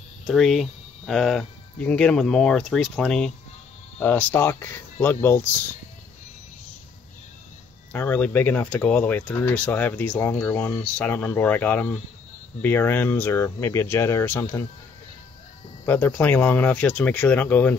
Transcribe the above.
Three. You can get them with more. Three's plenty. Stock lug bolts aren't really big enough to go all the way through, so I have these longer ones. I don't remember where I got them. BRMs or maybe a Jetta or something. But they're plenty long enough just to make sure they don't go in.